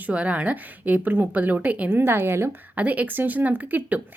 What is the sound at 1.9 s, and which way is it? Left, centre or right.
Speech, right.